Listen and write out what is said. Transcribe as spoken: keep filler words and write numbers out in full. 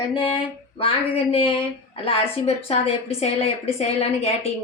கண்ணே வாங்க கண்ணே, எல்லாம் அரிசி பருப்பு சாதம் எப்படி செய்யலாம் எப்படி செய்யலான்னு கேட்டீங்க.